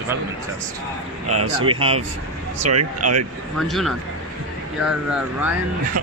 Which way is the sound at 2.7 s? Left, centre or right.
Right.